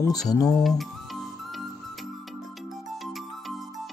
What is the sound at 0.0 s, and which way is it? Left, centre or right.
Speech, centre.